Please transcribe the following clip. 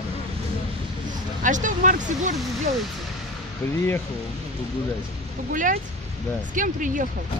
А что в Марксе городе делаете? Приехал погулять. Погулять? Да. С кем приехал?